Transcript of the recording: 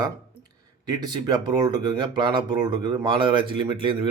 DTCP approval இருக்குதுங்க. Plan approval இருக்குது. மாநகராட்சி லிமிட்லேயே இந்த வீடு.